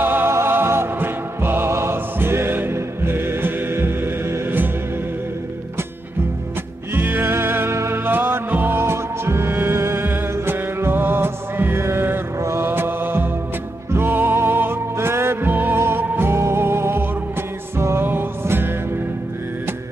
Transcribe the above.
Impaciente. Y en la noche de la sierra yo temo por mis ausentes.